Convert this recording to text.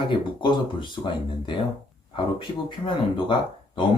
묶어서 볼 수가 있는데요. 바로 피부 표면 온도가 너무